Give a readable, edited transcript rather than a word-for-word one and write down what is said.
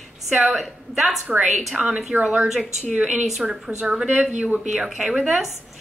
So that's great. If you're allergic to any sort of preservative, you would be okay with this.